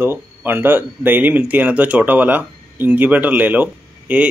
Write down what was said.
तो अंडा डेली मिलती है ना तो छोटा वाला इंक्यूबेटर ले लो। ये।